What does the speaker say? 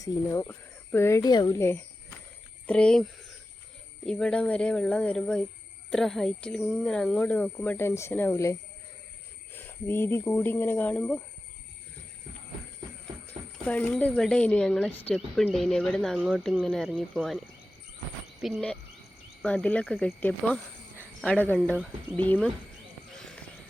സീനാവും, പേടിയാവൂലേ? ഇത്രയും ഇവിടം വരെ വെള്ളം വരുമ്പോൾ ഇത്ര ഹൈറ്റിൽ ഇങ്ങനെ അങ്ങോട്ട് നോക്കുമ്പോൾ ടെൻഷനാവൂലേ? വീതി കൂടി ഇങ്ങനെ കാണുമ്പോൾ. പണ്ട് ഇവിടെ ഇനി ഞങ്ങളെ സ്റ്റെപ്പ് ഉണ്ടായിന്, ഇവിടെ നിന്ന് അങ്ങോട്ട് ഇങ്ങനെ ഇറങ്ങിപ്പോവാൻ. പിന്നെ മതിലൊക്കെ കെട്ടിയപ്പോൾ അവിടെ കണ്ടോ ബീമ്.